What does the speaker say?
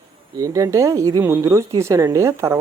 ఏంటంటే ఇది ముందు రోజు తీసానండి. తర్వాత.